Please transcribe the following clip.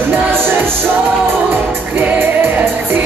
Наше шоу.